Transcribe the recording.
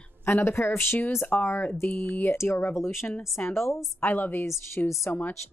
Another pair of shoes are the Dior Revolution sandals. I love these shoes so much.